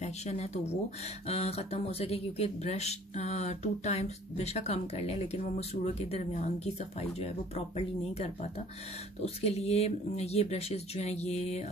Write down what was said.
Infection है तो वो ख़त्म हो सके, क्योंकि ब्रश 2 टाइम्स बेशक हम कर लें लेकिन वो मसूड़ों के दरमियान की सफाई जो है वो प्रॉपरली नहीं कर पाता। तो उसके लिए ये ब्रशेस जो हैं ये।